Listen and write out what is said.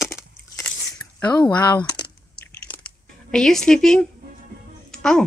Oh, wow. Are you sleeping? Oh.